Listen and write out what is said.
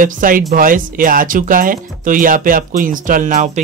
Website voice ये आ चुका है। तो यहाँ पे आपको इंस्टॉल now पे।